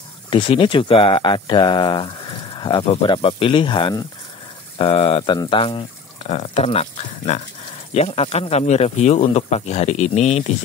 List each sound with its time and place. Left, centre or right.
0.3 s speech: left